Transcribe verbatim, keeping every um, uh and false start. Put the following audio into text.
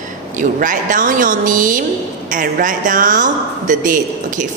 You write down your name and write down the date. Okay.